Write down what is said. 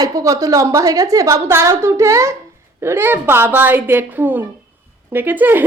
ভাইপো কত লম্বা হয়ে গেছে। বাবু দাঁড়াও তো উঠে। ওরে বাবা, এই দেখুন, দেখেছে?